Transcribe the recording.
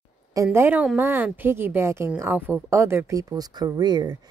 And they don't mind piggybacking off of other people's career.